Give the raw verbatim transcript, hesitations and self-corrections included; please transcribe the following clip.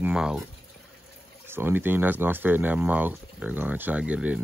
Mouth. So anything that's gonna fit in that mouth, they're gonna try to get it in.